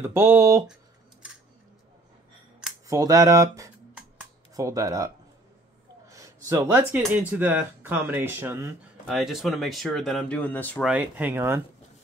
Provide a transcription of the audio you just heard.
The bowl, fold that up, fold that up. So let's get into the combination. I just want to make sure that I'm doing this right. Hang on.